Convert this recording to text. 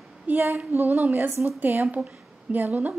E a Luna ao mesmo tempo. E a Luna.